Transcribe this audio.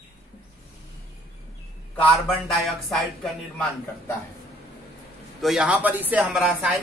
Carbon dioxide का निर्माण करता है। तो यहां पर इसे हम रासायनिक।